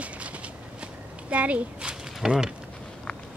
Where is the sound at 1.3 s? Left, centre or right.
Right.